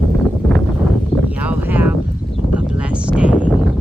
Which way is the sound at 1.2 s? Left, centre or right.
Centre.